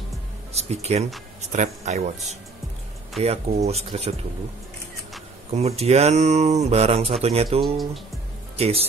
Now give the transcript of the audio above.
Spigen Strap iWatch. Oke, aku screenshot dulu. Kemudian barang satunya itu case.